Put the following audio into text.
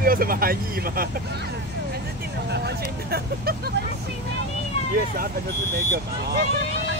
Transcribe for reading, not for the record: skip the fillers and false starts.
有什么含义吗？还是订了娃娃亲的？因为沙滩就是那个嘛。